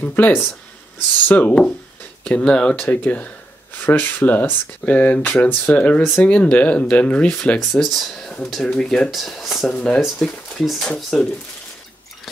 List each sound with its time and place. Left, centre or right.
0.0 s speech: left
7.7 s speech: centre